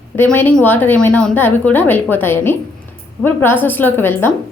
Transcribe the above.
Remaining water ఏమైనా ఉందో అవి కూడా వెళ్ళిపోతాయని. ఇప్పుడు ప్రాసెస్లోకి వెళ్దాం.